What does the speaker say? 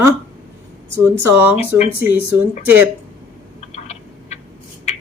นาะ02 04 07